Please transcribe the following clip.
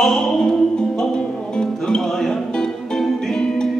Моя.